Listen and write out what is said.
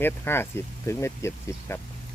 1.50 เมตรถึง1.70 เมตรครับ